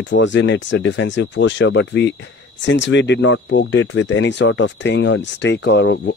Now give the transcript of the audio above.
It was in its defensive posture, but since we did not poked it with any sort of thing or stick or